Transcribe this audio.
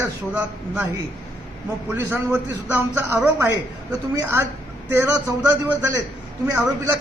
शोधात नाही. मग पोलिसांवरती सुद्धा आमचा आरोप आहे तर तुम्ही आज 13-14 दिवस झालेत, तुम्ही आरोपीला.